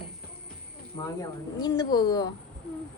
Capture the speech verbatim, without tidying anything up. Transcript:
ഇനി ഇന്ന് പോവോ?